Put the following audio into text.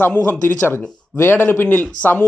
സമൂഹം തിരിച്ചറിഞ്ഞു. വേടന് പിന്നിൽ സമൂഹ.